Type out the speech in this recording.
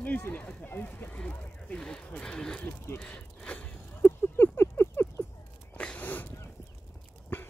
Losing it. Okay, I need to get to the thing and lift it.